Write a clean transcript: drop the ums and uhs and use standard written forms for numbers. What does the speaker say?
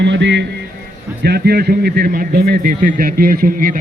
আমাদের জাতীয় সঙ্গীতের মাধ্যমে দেশের জাতীয় সঙ্গীত।